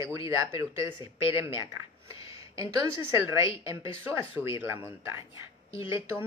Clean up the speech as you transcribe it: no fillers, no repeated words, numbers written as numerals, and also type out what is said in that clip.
Seguridad, pero ustedes espérenme acá. Entonces el rey empezó a subir la montaña y le tomó